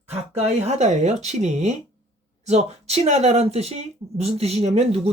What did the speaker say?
가까이 하다예요. 친히. 그래서 친하다라는 뜻이 무슨 뜻이냐면 누구